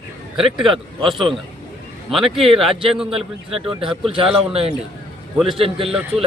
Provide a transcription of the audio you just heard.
Correct కాదు. వాస్తవంగా మనకి రాజ్యాంగం కల్పించినటువంటి హక్కులు చాలా ఉన్నాయండి. పోలీస్ స్టేషన్కి వెళ్ళొచ్చు.